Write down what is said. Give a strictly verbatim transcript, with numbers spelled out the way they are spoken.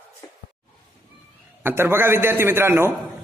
तर बघा विद्यार्थी मित्रांनो.